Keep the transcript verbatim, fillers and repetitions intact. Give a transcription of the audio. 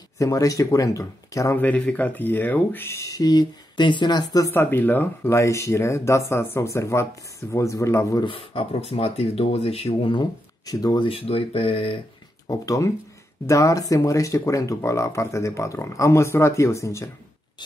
Se mărește curentul. Chiar am verificat eu și tensiunea stă stabilă la ieșire. De asta s-a observat volți vârf la vârf aproximativ douăzeci și unu și douăzeci și doi pe opt ohmi, dar se mărește curentul pe la partea de patru ohmi. Am măsurat eu, sincer.